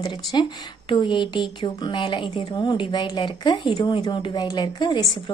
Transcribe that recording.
வந்துருச்சு. 2a t cube மேலே இது இதுவும் டிவைடில் இருக்குது, இதுவும் இதுவும் டிவைடில் இருக்குது. ரெசிப்ரோ.